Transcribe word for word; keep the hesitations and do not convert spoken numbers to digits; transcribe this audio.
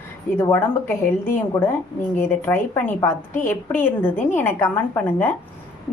இது உடம்புக்கு ஹெல்த்தியும் கூட. நீங்கள் இதை ட்ரை பண்ணி பார்த்துட்டு எப்படி இருந்ததுன்னு எனக்கு கமெண்ட் பண்ணுங்கள்.